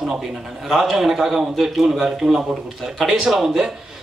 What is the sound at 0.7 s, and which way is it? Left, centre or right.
A man's voice, centre.